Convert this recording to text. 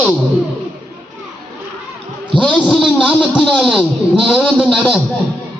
இயேசுவின் நாமத்தினாலே நீ எழுந்து நட.